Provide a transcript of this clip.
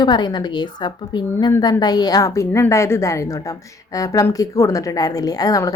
പറയുന്നുണ്ട് കേസ്. അപ്പോൾ പിന്നെന്താ ഉണ്ടായി? പിന്നെ ഉണ്ടായത് ഇതായിരുന്നു കേട്ടോ. പ്ലം കേക്ക് കൊടുത്തിട്ടുണ്ടായിരുന്നില്ലേ, അത് നമ്മൾ.